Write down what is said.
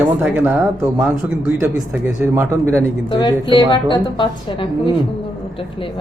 যেমন থাকে না, তো মাংস কিন্তু দুইটা পিস থাকে, সেই মাটন বিরিয়ানি কিন্তু। তবে ফ্লেভারটা তো পাচ্ছে না, খুবই সুন্দর একটা ফ্লেভার।